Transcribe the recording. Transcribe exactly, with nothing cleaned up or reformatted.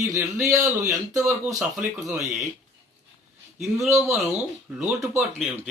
ఈ నిర్ణయాలు ఎంతవరకు సఫలీకృతం అయ్యాయి, ఇందులో మనం లోటుపాట్లు ఏమిటి?